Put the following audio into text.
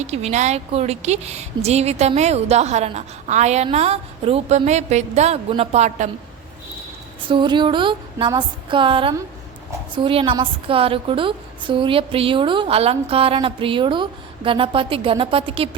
వినాయకుడికి జీవితమే ఉదాహరణ. ఆయన రూపమే పెద్ద గుణపాఠం. సూర్యుడు నమస్కారం, సూర్య నమస్కారకుడు, సూర్యప్రియుడు, అలంకరణ ప్రియుడు గణపతి. గణపతికి.